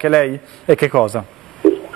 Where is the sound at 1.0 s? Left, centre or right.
Centre.